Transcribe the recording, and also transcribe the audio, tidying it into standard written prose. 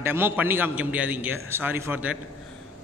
Demo பண்ணி காமிக்க முடியாது இங்கே, sorry for that.